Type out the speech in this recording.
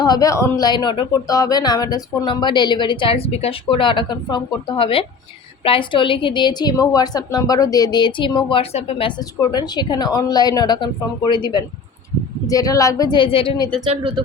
হবে, online order করতে হবে, নাম, address, phone number, delivery charge বিকাশ করে অর্ডার কনফার্ম করতে হবে। প্রাইসটাও লিখে দিয়েছি, ইমো হোয়াটসঅ্যাপ নাম্বারও দিয়ে দিয়েছি। ইমো হোয়াটসঅ্যাপে মেসেজ করবেন, সেখানে online order confirm করে দিবেন। যেটা লাগবে, যে যেটা নিতে চান দ্রুত।